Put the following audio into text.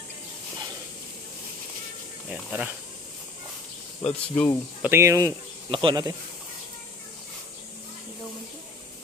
Ayan, tara. Let's go. Patingin yung nakuha natin. Ilaw man to.